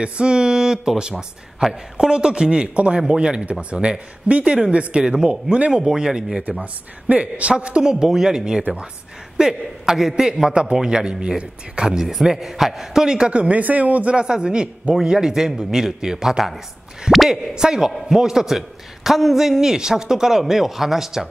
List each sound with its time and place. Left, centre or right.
0.0 s a man's voice: right
6.6 s a man's voice: right; by 12.0 s centre
12.0 s a man's voice: centre
13.3 s a man's voice: right
13.6 s a man's voice: right
14.1 s a man's voice: right